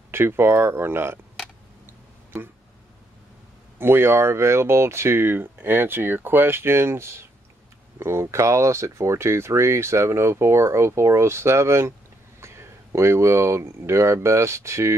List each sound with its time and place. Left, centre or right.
0.1 s speech: right
1.9 s a sound: right
3.7 s speech: right